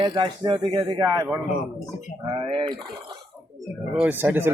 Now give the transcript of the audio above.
যাস না ওদিকে, এদিকে আয় ভন্ড। হ্যাঁ, এই তো। ওই সাইডে।